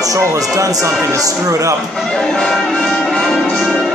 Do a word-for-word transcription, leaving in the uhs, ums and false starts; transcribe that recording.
Scholl has done something to screw it up.